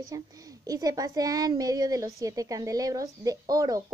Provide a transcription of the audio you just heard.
Y se pasea en medio de los 7 candelebros de oro.